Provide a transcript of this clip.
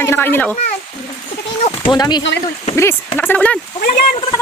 Ang kinakain nila, oh. Oh, ang dami. Bilis, ang lakas na ng ulan. Okay lang yan.